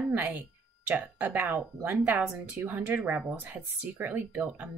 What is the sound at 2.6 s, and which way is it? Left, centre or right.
Speech, right.